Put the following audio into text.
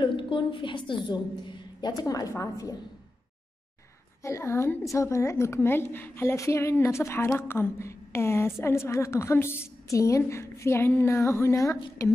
بتكون في حصة الزوم. يعطيكم ألف عافية. الآن سوف نكمل. هلا في عنا صفحة رقم عندنا صفحة رقم 65، في عنا هنا.